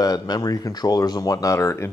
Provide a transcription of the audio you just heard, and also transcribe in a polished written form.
That memory controllers and whatnot are